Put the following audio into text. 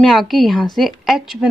में आके यहाँ से एच।